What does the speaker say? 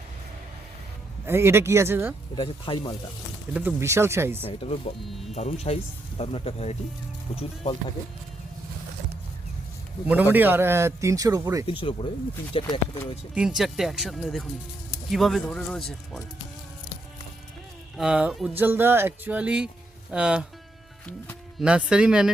এটা কি আছে দা? এটা আছে থাই মালটা। এটা তো বিশাল সাইজ। হ্যাঁ, এটারও দারুণ সাইজ, দারুণ একটা ভ্যারাইটি, প্রচুর ফল থাকে। মোটামুটি আর 300-র উপরে। 300-র উপরে, তিন চারটে একসাথে রয়েছে। তিন চারটে একসাথে দেখুন কিভাবে ধরে রয়েছে ফল। উজ্জ্বল দা actually nursery.